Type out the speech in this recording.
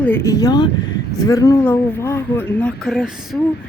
І я звернула увагу на красу.